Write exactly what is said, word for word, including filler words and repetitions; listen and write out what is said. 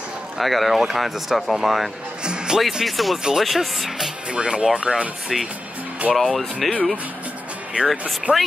I got all kinds of stuff on mine. Blaze Pizza was delicious. I think we're gonna walk around and see what all is new here at the Spring.